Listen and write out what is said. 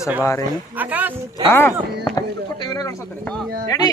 सब आ रहे हैं। हाँ।